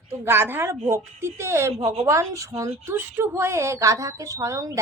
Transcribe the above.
তো গাধার ভক্তিতে ভগবান সন্তুষ্ট হয়ে গাধাকে স্বয়ং।